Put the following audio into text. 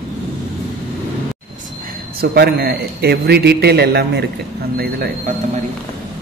So பாருங்கள், every detail எல்லாமே இருக்குது அந்த இதில் பார்த்த மாதிரி.